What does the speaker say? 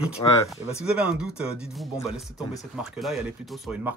Ouais. Et bah, si vous avez un doute, dites-vous, bon bah laissez tomber cette marque-là et allez plutôt sur une marque.